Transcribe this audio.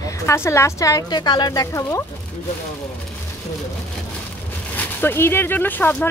আচ্ছা, লাস্টে আরেকটা কালার দেখাবো। তো ঈদের জন্য সব ধরনের।